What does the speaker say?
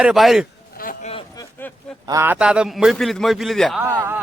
अरे बाहेर ये. हा, आता आता मैफिलीत मैफिलीत या.